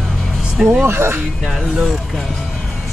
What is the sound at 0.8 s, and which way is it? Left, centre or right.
Speech, right.